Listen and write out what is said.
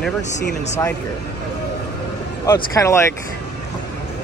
Never seen inside here. Oh, it's kind of like